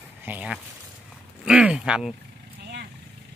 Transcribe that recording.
Hẹ. Hành.